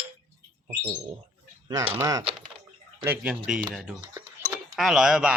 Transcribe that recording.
โอ้โห หนามาก เหล็กอย่างดีเลยดู500 บาท